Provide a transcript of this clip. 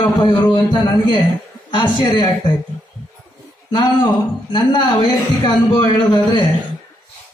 ಇವರು ಅಂತ ನನಗೆ ಆಶ್ಚರ್ಯ ಆಗ್ತಾ ಇತ್ತು. ನಾನು ನನ್ನ ವೈಯಕ್ತಿಕ ಅನುಭವ ಹೇಳೋದಾದರೆ,